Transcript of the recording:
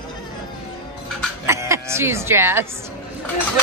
She's jazzed.